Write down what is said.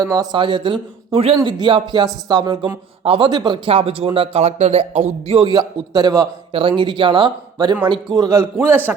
എന്ന സാഹചര്യത്തിൽ മുഴുവൻ വിദ്യാഭ്യാസ സ്ഥാപനങ്ങൾക്കും അവധി പ്രഖ്യാപിച്ചുകൊണ്ട് കളക്ടറുടെ ഔദ്യോഗിക ഉത്തരവ് ഇറങ്ങിയിരിക്കുകയാണ്. വരും മണിക്കൂറുകൾ കൂടുതൽ.